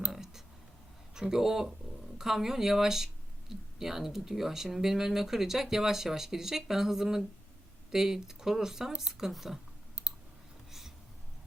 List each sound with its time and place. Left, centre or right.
0.1 s clicking: centre
1.1 s speech: centre
10.7 s a sound: centre